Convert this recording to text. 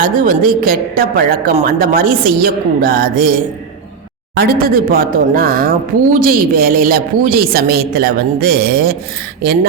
அது வந்து கெட்ட பழக்கம், அந்த மாதிரி செய்யக்கூடாது. அடுத்தது பார்த்தோன்னா பூஜை வேலையில் பூஜை சமயத்தில் வந்து என்ன